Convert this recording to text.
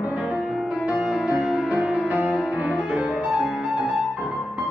(no speech)